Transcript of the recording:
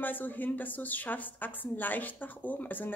Mal so hin, dass du es schaffst, Achsen leicht nach oben, also